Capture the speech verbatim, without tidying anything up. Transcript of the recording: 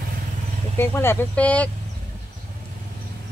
เป๊กๆมาแล้วเป๊กๆ